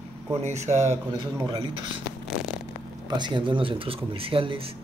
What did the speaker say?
Con esos morralitos, paseando en los centros comerciales.